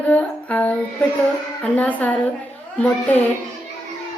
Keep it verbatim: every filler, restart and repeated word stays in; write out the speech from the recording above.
ಉಪ್ಪಿಟ್ಟು, ಅನ್ನ, ಸಾರು, ಮೊಟ್ಟೆ.